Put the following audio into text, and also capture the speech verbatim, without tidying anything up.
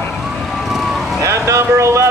And number eleven.